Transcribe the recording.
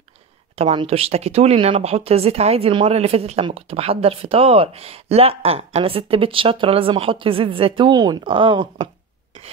طبعا انتوا اشتكيتولي ان أنا بحط زيت عادي المرة اللي فاتت لما كنت بحضر فطار، لا أنا ست بيت شاطرة لازم أحط زيت زيتون.